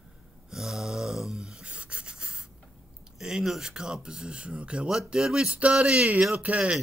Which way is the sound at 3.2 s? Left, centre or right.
Centre.